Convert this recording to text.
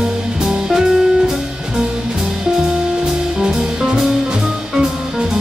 (no speech)